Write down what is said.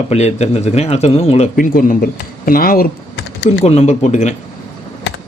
பள்ளியை தேர்ந்தெடுத்துக்கிறேன். அடுத்தது வந்து உங்களோட பின்கோட் நம்பர். இப்போ நான் ஒரு பின்கோட் நம்பர் போட்டுக்கிறேன்.